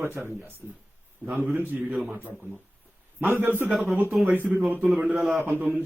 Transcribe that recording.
ప్రచారం చేస్తున్నారు. దాని గురించి ఈ వీడియోలో మాట్లాడుకున్నాం. మనకు తెలుసు, గత ప్రభుత్వం వైసీపీ ప్రభుత్వంలో 2019 నుంచి